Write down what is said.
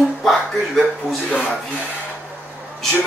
Pas que je vais poser dans ma vie, je